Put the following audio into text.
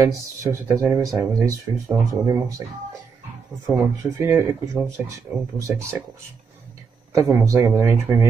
Antes de seu 70º aniversário, mas aí seus filhos se tornaram o segundo irmão Monsag. Foi morto por seu filho e continuou por 7 séculos. Otávio Gonzaga, brevemente.